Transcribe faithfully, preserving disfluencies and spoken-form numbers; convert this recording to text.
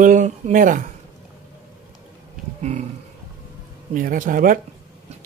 Merah. Hmm. Merah sahabat.